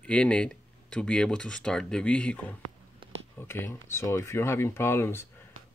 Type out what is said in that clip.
in it to be able to start the vehicle. Okay, so if you're having problems